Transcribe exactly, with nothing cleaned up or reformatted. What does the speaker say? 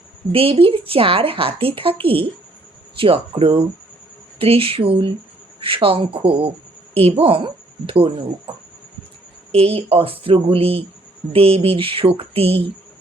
দেবীর চার হাতে থাকে চক্র, ত্রিশূল, শঙ্খ এবং ধনুক। এই অস্ত্রগুলি দেবীর শক্তি।